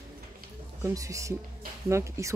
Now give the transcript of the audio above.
Comme ceci. Donc, ils sont